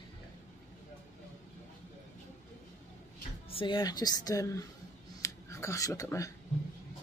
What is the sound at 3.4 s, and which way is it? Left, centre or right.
Speech, left.